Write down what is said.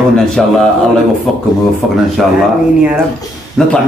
ان شاء الله، الله يوفقكم ويوفقنا ان شاء الله. امين يا رب. نطلع.